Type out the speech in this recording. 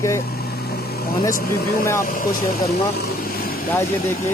के honest review मैं आपको शेयर करूँगा। गाइस ये देखिए।